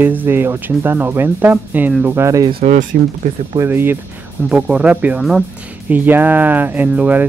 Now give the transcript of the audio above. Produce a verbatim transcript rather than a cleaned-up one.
Es de ochenta a noventa en lugares que se puede ir un poco rápido, ¿no? Y ya en lugares.